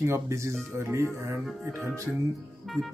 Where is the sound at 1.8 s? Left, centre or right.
Right.